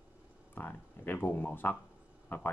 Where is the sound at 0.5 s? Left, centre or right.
Left.